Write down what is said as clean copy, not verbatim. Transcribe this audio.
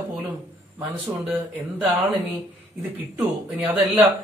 പോലും മനസ്സുകൊണ്ട് എന്താണ് ഇനി ഇത് കിട്ടുമോ, ഇനി അതല്ല.